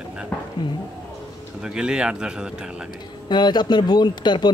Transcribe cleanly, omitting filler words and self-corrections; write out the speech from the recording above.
না তো গেলেই 8-10 হাজার টাকা লাগে। আপনার বোন তারপর।